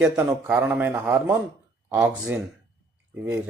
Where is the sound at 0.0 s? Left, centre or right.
Centre.